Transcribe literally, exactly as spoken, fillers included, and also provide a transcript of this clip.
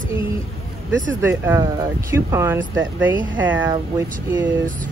This is the uh, coupons that they have, which is